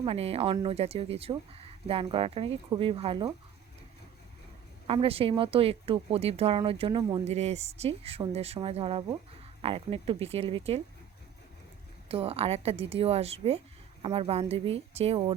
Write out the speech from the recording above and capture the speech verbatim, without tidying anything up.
মানে অন্ন জাতীয় কিছু দান করাটা নাকি খুবই ভালো। আমরা সেই মতো একটু প্রদীপ ধরানোর জন্য মন্দিরে এসেছি, সন্ধ্যের সময় ধরাবো। আর এখন একটু বিকেল বিকেল, তো আর একটা দিদিও আসবে, আমার বান্ধবী, যে ওর।